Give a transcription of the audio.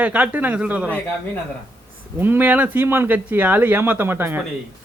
காட்டு, நாங்கள் சில்லறை தரோம். காமி, நான் தரேன். உண்மையான சீமான் கட்சி ஆளு ஏமாத்த மாட்டாங்க.